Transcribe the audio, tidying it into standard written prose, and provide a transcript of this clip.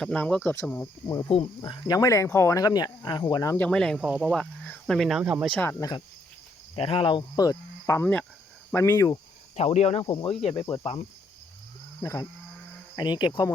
ครับน้ำก็เกือบเสมอมือพุ่มยังไม่แรงพอนะครับเนี่ยหัวน้ำยังไม่แรงพอเพราะว่ามันเป็นน้ำธรรมชาตินะครับ แต่ถ้าเราเปิดปั๊มเนี่ย มันมีอยู่แถวเดียวนะผมก็ขี้เกียจไปเปิดปั๊ม นะครับ อันนี้เก็บข้อมูล